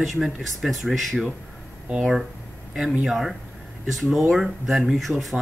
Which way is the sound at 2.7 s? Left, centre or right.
Centre.